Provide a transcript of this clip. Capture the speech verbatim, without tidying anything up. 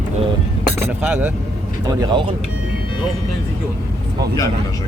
Äh, meine Frage, kann man hier rauchen? Rauchen können Sie hier unten. Oh, super. Ja, wunderschön.